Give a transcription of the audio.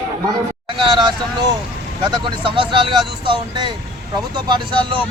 తెలంగాణ రాష్ట్రంలో గత కొన్ని సంవత్సరాలుగా చూస్తూ ఉంటే ప్రభుత్వ పాఠశాలలో.